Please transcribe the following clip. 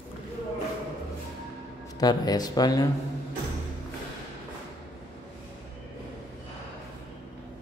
Вторая спальня.